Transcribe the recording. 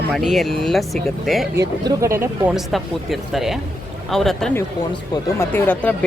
ಮಣಿ ಎಲ್ಲ ಸಿಗುತ್ತೆ. ಎದುರುಗಡೆನೆ ಪೋಣಿಸ್ತಾ ಕೂತಿರ್ತಾರೆ. ಅವ್ರ ಹತ್ರ ನೀವು ಪೋಣಿಸ್ಬೋದು. ಮತ್ತು ಇವ್ರ ಹತ್ರ.